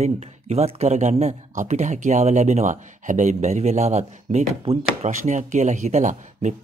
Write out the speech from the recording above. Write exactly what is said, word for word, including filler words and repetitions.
ඉවත් කරගන්න අපිට හැකියාව ලැබෙනවා. හැබැයි බැරි වෙලාවත් මේක පුංචි ප්‍රශ්නයක් කියලා හිතලා මේ.